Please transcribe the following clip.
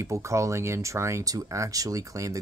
People calling in trying to actually claim the